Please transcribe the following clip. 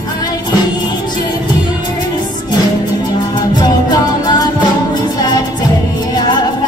I need you here to stay. I broke all my bones that day. I